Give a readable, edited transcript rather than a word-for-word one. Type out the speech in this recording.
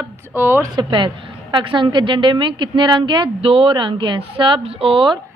और सफ़ेद। पाकिस्तान के झंडे में कितने रंग हैं? दो रंग हैं, सब्ज़ और।